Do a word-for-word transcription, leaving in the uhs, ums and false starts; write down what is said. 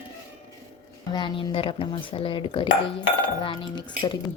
હવે આની અંદર આપણે મસાલો એડ કરી દઈએ. હવે આને મિક્સ કરી દઈએ.